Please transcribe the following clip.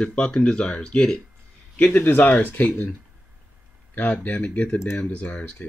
The fucking desires. Get it. Get the desires, Caitlin. God damn it. Get the damn desires, Caitlin.